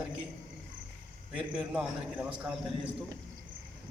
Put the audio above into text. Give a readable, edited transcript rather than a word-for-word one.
అందరికీ పేరు పేరున అందరికీ నమస్కారాలు తెలియజేస్తూ.